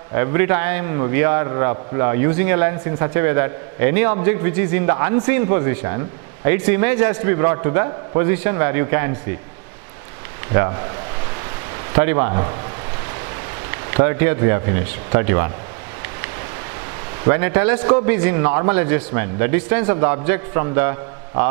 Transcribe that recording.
Every time we are using a lens in such a way that any object which is in the unseen position, its image has to be brought to the position where you can see. Yeah. 31. 30th we have finished. 31. When a telescope is in normal adjustment, the distance of the object from the